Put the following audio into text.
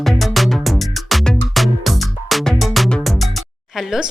Hello.